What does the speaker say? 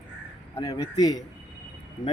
అనే వ్యక్తి.